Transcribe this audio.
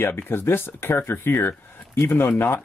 Yeah, because this character here, even though not